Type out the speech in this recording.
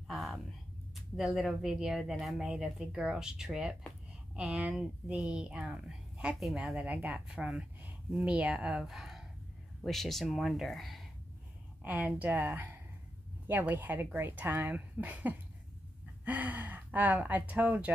The little video that I made of the girls' trip and the Happy Mail that I got from Mia of Wishes and Wonder. And yeah, we had a great time. I told